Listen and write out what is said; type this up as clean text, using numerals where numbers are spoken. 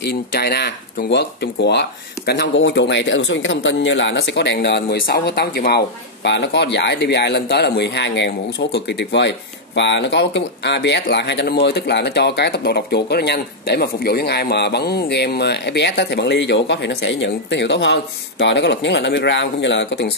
In China, Trung Quốc, Trung Quốc. Cạnh thông của con chuột này thì một số những cái thông tin như là nó sẽ có đèn nền 16,8 triệu màu và nó có giải DPI lên tới là 12.000, một con số cực kỳ tuyệt vời. Và nó có cái ABS là 250, tức là nó cho cái tốc độ đọc chuột rất là nhanh để mà phục vụ những ai mà bắn game FPS thì bạn ly chuột có thì nó sẽ nhận tín hiệu tốt hơn. Rồi nó có lực nhấn là 50 gram cũng như là có tần.